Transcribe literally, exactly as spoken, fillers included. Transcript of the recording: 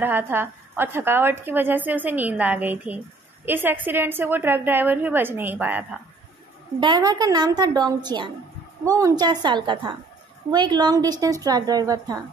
रहा था और थकावट की वजह से उसे नींद आ गई थी। इस एक्सीडेंट से वो ट्रक ड्राइवर भी बच नहीं पाया था। ड्राइवर का नाम था डोंग चियान। वो उनचास साल का था। वो एक long distance truck driver था।